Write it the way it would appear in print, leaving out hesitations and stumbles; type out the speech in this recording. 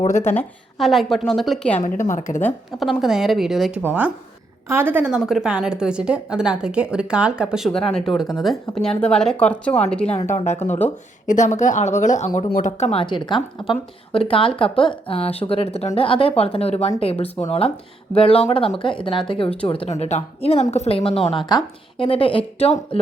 കൂടുതൽ തന്നെ ആ ലൈക്ക് ബട്ടൺ ഒന്ന് ക്ലിക്ക് ചെയ്യാൻ വേണ്ടിയിട്ട് മറക്കരുത്. അപ്പോൾ നമുക്ക് നേരെ വീഡിയോയിലേക്ക് പോവാം. ആദ്യം തന്നെ നമുക്കൊരു പാൻ എടുത്ത് വെച്ചിട്ട് അതിനകത്തേക്ക് ഒരു 1/4 കപ്പ് ഷുഗറാണ് ഇട്ട് കൊടുക്കുന്നത്. അപ്പോൾ ഞാനിത് വളരെ കുറച്ച് ക്വാണ്ടിറ്റിയിലാണ് കേട്ടോ ഉണ്ടാക്കുന്നുള്ളൂ. ഇത് നമുക്ക് അളവുകൾ അങ്ങോട്ടും ഇങ്ങോട്ടൊക്കെ മാറ്റിയെടുക്കാം. അപ്പം ഒരു 1/4 കപ്പ് ഷുഗർ എടുത്തിട്ടുണ്ട്. അതേപോലെ തന്നെ ഒരു 1 ടേബിൾ സ്പൂണോളം വെള്ളവും കൂടെ നമുക്ക് ഇതിനകത്തേക്ക് ഒഴിച്ചു കൊടുത്തിട്ടുണ്ട് കേട്ടോ. ഇനി നമുക്ക് ഫ്ലെയിം ഒന്ന് ഓണാക്കാം. എന്നിട്ട് ഏറ്റവും